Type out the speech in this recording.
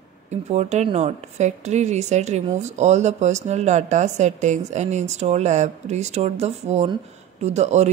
Important note, factory reset removes all the personal data, settings and installed app. Restore the phone to the